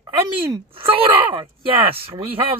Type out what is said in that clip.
I mean, soda! Yes, we have